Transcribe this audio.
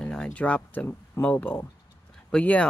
And I dropped the mobile. But yeah,